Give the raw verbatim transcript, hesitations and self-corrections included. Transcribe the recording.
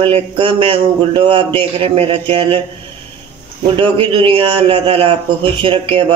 मैं हूं गुड्डो, आप देख रहे हैं मेरा चैनल गुड्डो की दुनिया। अल्लाह ताला आपको खुश रखे।